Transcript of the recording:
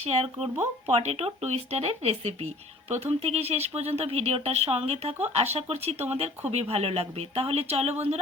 Share করব potato টুইস্টারের recipe. প্রথম থেকে শেষ পর্যন্ত ভিডিওটার সঙ্গে থাকো, আশা করছি তোমাদের খুবই ভালো লাগবে। তাহলে চলো বন্ধুরা।